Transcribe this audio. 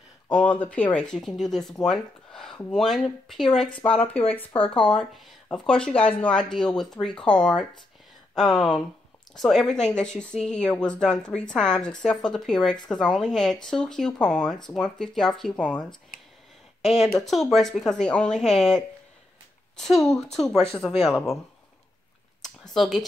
On the Purex, you can do this one Purex, bottle Purex per card. Of course, you guys know I deal with 3 cards. So everything that you see here was done 3 times except for the Purex, because I only had 2 coupons, 150 off coupons, and the toothbrush because they only had 2 toothbrushes available. So get